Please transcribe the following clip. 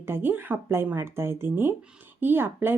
ನೀಟಾಗಿ ಅಪ್ಲೈ ಮಾಡ್ತಾಯಿದ್ದೀನಿ. ಈ ಅಪ್ಲೈ.